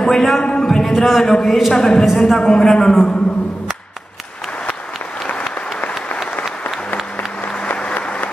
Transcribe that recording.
Escuela, compenetrado en lo que ella representa con gran honor.